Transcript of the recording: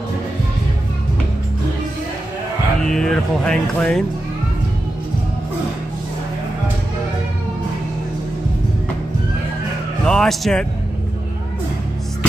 Beautiful hang clean. Nice, Jet.